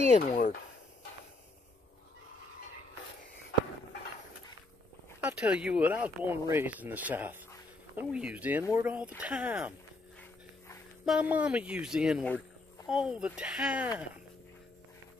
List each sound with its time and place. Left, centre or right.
0.2 s speech: left
5.2 s speech: centre
11.1 s speech: centre